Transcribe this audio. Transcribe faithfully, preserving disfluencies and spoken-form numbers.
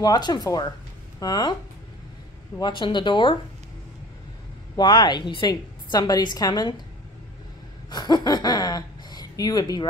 Watching for? Huh? You watching the door? Why? You think somebody's coming? You would be right.